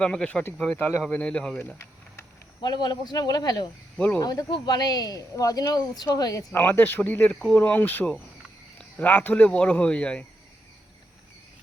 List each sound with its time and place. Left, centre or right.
0.0 s speech: centre
2.6 s speech: left
3.9 s speech: centre
4.2 s speech: left
6.5 s speech: left